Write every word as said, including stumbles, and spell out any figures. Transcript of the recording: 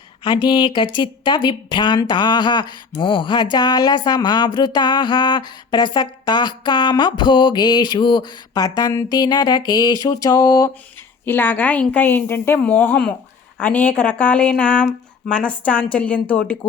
అనేక చిత్త విభ్రాంతాః మోహజాల సమావృతాః ప్రసక్తాః కామభోగేషు పతంతి నరకేషు చ. ఇలాగా ఇంకా ఏంటంటే మోహము, అనేక రకాలైన మనశ్చాంచల్యంతో.